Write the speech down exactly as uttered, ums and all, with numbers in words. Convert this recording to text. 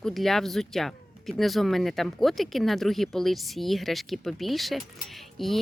Для взуття. Під низом у мене там котики, на другій поличці іграшки побільше. І